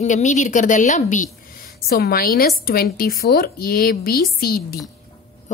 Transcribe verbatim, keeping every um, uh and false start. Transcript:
இங்கே மீதி இருக்கிறதெல்லாம் B. So minus twenty four A B C D.